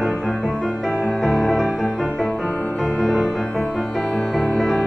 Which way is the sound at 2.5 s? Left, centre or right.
Left.